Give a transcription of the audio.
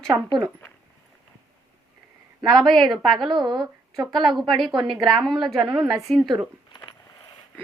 చంపును. 45. పగలు చుక్కలగుపడి కొన్ని గ్రామముల జనులు నశింతురు.